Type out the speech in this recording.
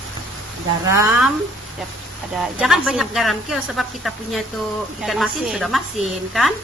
Garam. Yap, ada ikan masin. Jangan banyak garam kio, sebab kita punya tu ikan masin sudah masin kan.